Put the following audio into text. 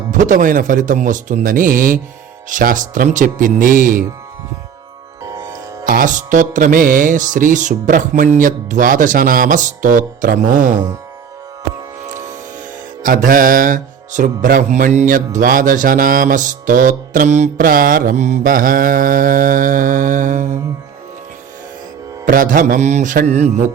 అద్భుతమైన ఫలితం వస్తుందని శాస్త్రం చెప్పింది. ఆ స్తోత్రమే శ్రీ సుబ్రహ్మణ్య ద్వాదశనామ స్తోత్రము. అధ సుబ్రహ్మణ్య ద్వాదశనామ స్తోత్రం ప్రారంభః. ప్రథమం షణ్ముఖ.